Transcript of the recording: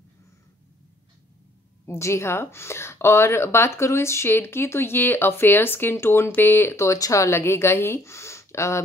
जी हाँ, और बात करूँ इस शेड की तो ये fair skin tone पे तो अच्छा लगेगा ही।